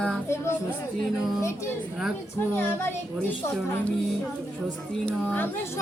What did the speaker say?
স্বস্তি ন রাক্ষ অরিষ্টনেমি স্বস্তি ন।